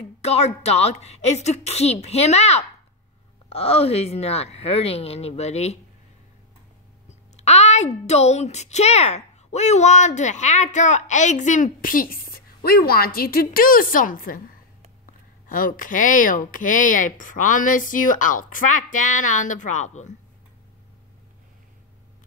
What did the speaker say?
Guard dog is to keep him out. Oh, he's not hurting anybody. I don't care. We want to hatch our eggs in peace. We want you to do something. Okay, I promise you I'll crack down on the problem.